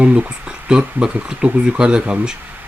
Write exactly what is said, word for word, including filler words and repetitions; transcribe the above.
on dokuz kırk dört. Bakın kırk dokuz yukarıda kalmış.